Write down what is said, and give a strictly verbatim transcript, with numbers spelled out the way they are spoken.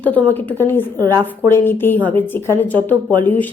তো তোমাকে একটুখানি রাফ করে নিতেই হবে, যেখানে যত পলিউশন।